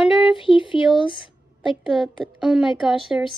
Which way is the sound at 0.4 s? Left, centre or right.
Left.